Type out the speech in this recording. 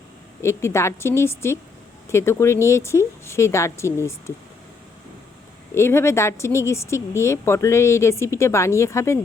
একটি দারচিনি স্টিক থেতো করে নিয়েছি, সেই দারচিনি স্টিক। এইভাবে দারচিনি স্টিক দিয়ে পটলের এই রেসিপিটা বানিয়ে খাবেন।